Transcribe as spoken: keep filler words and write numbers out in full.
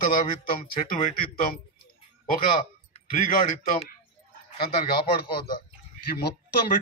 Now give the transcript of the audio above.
తవ్విస్తాం, చెట్టు పెట్టిస్తాం, ఒక tree gourd ఇస్తాం, కానీ దాన్ని కాపాడుకోవద్దా? ఈ మొత్తం.